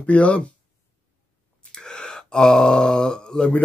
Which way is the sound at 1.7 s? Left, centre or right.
Centre.